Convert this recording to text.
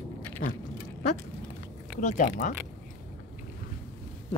うん。クロちゃんは？